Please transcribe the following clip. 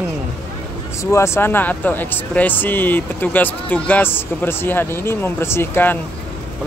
Suasana atau ekspresi petugas-petugas kebersihan ini membersihkan.